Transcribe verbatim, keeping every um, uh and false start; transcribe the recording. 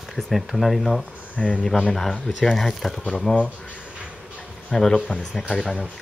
ですね、隣のにばんめの歯、内側に入ったところも前歯ろっぽんですね、仮歯に置き